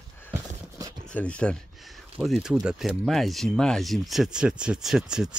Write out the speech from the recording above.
Stani, stani. Odi tu da te mazim, mazim, c, c, c, c, c,